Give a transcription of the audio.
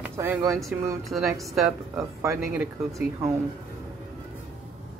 So I am going to move to the next step of finding it a cozy home.